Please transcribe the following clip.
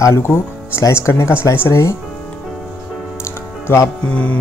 आलू को स्लाइस करने का स्लाइसर है। तो आप